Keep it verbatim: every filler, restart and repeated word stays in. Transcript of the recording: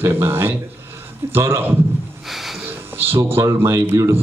फाइभमा आएँ। तर so called my beautiful.